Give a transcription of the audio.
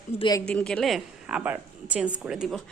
দু একদিন গেলে আবার চেঞ্জ করে দিব।